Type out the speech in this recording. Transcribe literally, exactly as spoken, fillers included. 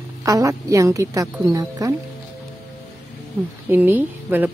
Alat yang kita gunakan ini.